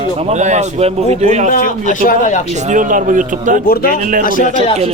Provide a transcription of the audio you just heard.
Tamam ama ben bu videoyu atıyorum YouTube'a. İzliyorlar bu YouTube'dan. Burada aşağıda Gelirler buraya, çok gelirler.